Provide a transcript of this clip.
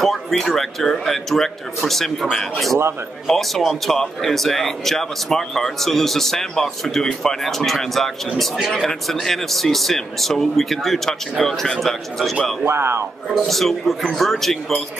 Port redirector and director for SIM commands. Love it. Also on top is a Java Smartcard, so there's a sandbox for doing financial transactions, and it's an NFC SIM, so we can do touch and go transactions as well. Wow. So we're converging both